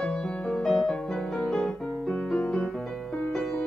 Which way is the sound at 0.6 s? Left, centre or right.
Centre.